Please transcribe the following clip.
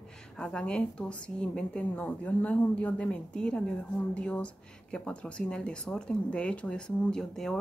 Hagan esto, sí, inventen, no. Dios no es un Dios de mentira, Dios es un Dios que patrocina el desorden. De hecho, Dios es un Dios de orden.